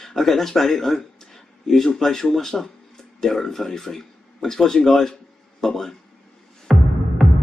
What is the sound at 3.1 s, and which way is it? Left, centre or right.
Speech, centre.